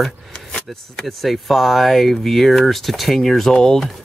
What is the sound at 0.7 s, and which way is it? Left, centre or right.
Speech, centre.